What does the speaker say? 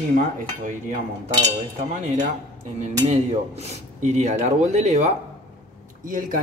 Esto iría montado de esta manera, en el medio iría el árbol de leva y el